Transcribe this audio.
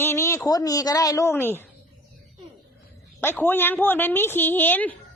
นี่ ขุดนี่ก็ได้ลูกนี่ ไปขุดหยังพู้น มันมีขี้หิน